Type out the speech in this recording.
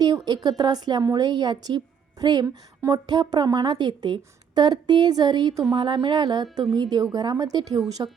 देव एकत्र असल्यामुळे याची फ्रेम मोठ्या प्रमाणात येते. तर ते जरी तुम्हाला मिळालं, तुम्ही देवघरामध्ये ठेवू शकता.